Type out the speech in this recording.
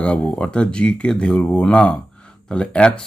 লাগাবো, অর্থাৎ জিকে ধরবো না। তাহলে এক।